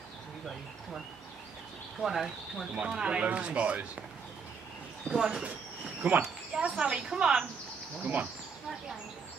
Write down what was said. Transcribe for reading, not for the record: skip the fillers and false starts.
We got you. Come on. Come on, Ali. Come on. Come on, you've got loads of spotters. Come on. Come on. Yes, Ali, come on. Come on. Right behind you.